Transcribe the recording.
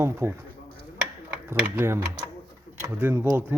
Помпу проблема. Один болт.